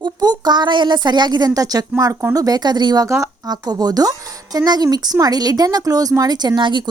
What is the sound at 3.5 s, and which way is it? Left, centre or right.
Speech, right.